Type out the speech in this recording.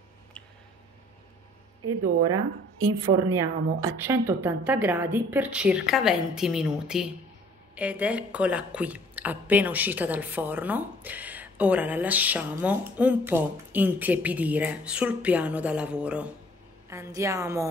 Ed ora inforniamo a 180 gradi per circa 20 minuti. Ed eccola qui, appena uscita dal forno. Ora la lasciamo un po' intiepidire sul piano da lavoro. Andiamo.